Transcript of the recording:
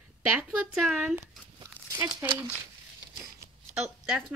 Backflip time. Next page. Oh, that's